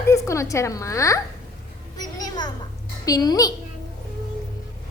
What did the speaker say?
తీసుకొని వచ్చారమ్మా? పిన్ని మామ. పిన్ని.